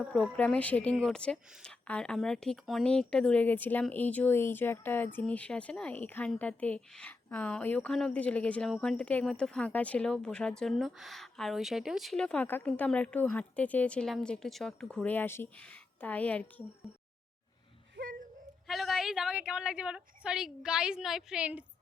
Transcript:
প্রোগ্রামের সেটিং করছে। আর আমরা ঠিক অনেকটা দূরে গেছিলাম। এই যে একটা জিনিস আছে না এখানটাতে, ওই ওখান অবধি চলে গেছিলাম। ওখানটাতে একমাত্র ফাঁকা ছিল বসার জন্য, আর ওই সাইডেও ছিল ফাঁকা, কিন্তু আমরা একটু হাঁটতে চেয়েছিলাম যে একটু চ একটু ঘুরে আসি, তাই আর কি। হ্যালো গাইজ, আমাকে কেমন লাগছে বলো? সরি গাইজ নয়, ফ্রেন্ড।